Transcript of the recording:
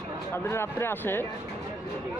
তাদের রাত্রে আসে।